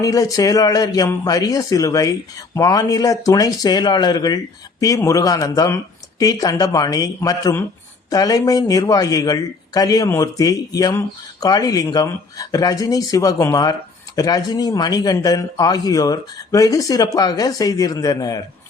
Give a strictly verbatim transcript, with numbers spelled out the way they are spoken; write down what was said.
மாநில செயலாளர் எம் மரிய சிலுவை, மாநில துணை செயலாளர்கள் பி முருகானந்தம், டி தண்டபாணி மற்றும் தலைமை நிர்வாகிகள் கலியமூர்த்தி, எம் காளிலிங்கம், ரஜினி சிவகுமார், ரஜினி மணிகண்டன் ஆகியோர் வெகு சிறப்பாக செய்திருந்தனர்.